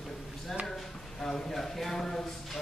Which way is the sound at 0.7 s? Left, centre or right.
Centre.